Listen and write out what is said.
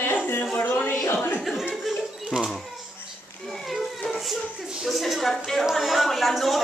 Pues el cartero anda con la novia.